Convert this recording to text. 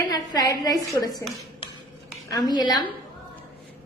আর fried rice করেছে। আমি এলাম।